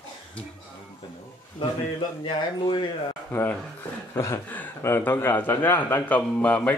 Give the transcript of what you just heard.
Lợn này lợn nhà em nuôi hay là? Vâng, thông cảm cháu nhá, đang cầm mấy.